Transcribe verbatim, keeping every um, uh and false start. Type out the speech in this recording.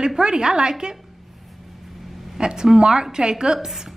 Really pretty. I like it. That's Marc Jacobs.